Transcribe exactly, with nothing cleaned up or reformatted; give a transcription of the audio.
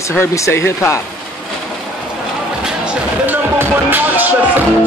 Heard me say hip hop. The number one.